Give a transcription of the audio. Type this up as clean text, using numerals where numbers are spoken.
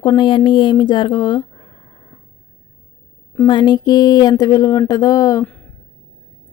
అనుకున్నవన్నీ ఏమి జరగవు. మనీకి ఎంత విలువ ఉంటుందో.